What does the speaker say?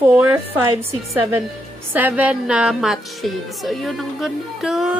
4, 5, 6, 7, 7 na matte shades. So, yun, ang ganda.